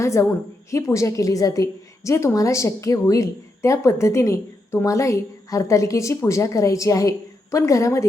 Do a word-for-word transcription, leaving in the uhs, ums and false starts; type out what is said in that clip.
जाऊन ही पूजा केली जाते. जे तुम्हाला शक्य होईल त्या पद्धतीने तुम्हालाही हरतालिकेची पूजा करायची आहे. पण घरामध्ये.